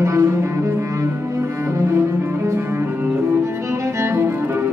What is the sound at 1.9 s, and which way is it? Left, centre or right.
Cello, right.